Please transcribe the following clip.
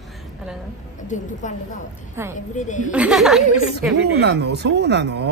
อะไรนะ ดื่มทุกวันหรือเปล่า ใช่ Every day. そうなの、そうなの。